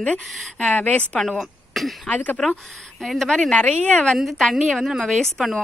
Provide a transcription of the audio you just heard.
Waste பண்ணுவோம். அதுக்கப்புறம் இந்த மாதிரி நிறைய வந்து தண்ணியை வந்து நம்ம வேஸ்ட் பண்ணுவோம்.